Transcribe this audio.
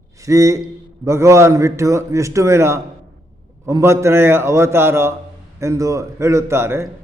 ಶ್ರೀ ಭಗವಾನ್ ವಿಷ್ಣುವಿನ ಒಂಬತ್ತನೆಯ ಅವತಾರ ಎಂದು ಹೇಳುತ್ತಾರೆ.